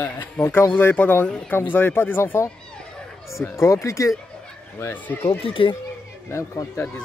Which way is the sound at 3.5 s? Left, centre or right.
Left.